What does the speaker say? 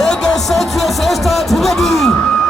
ഏകശാഖ്യ ശ്രേഷ്ഠാധിപതി.